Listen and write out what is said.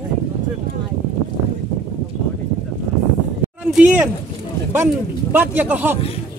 Dien ban bat ïa ka hok.